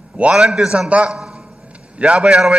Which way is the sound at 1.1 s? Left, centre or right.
Centre.